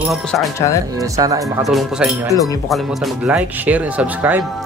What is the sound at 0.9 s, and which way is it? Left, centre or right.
Speech, centre.